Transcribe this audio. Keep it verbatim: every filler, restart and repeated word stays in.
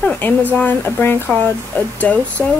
From Amazon, a brand called Adoso.